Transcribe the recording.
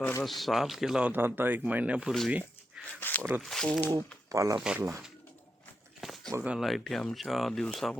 साफ केला होता आता एक महिन्यापूर्वी, परत खूप पाला पडला. बघा, लाईटी आमच्या दिवसा.